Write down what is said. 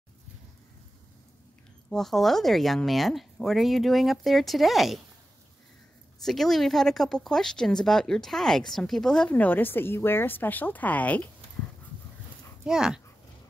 Well, hello there, young man. What are you doing up there today? So, Gilly, we've had a couple questions about your tags. Some people have noticed that you wear a special tag. Yeah.